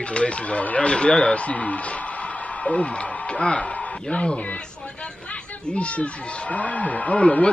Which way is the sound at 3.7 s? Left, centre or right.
Left.